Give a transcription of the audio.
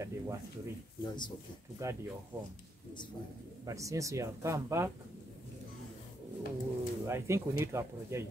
They were three. No, it's okay. To guard your home. It's fine. But since you have come back, I think we need to apologize.